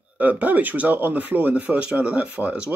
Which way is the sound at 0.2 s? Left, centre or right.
Right.